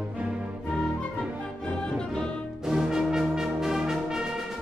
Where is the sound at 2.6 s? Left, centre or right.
Centre.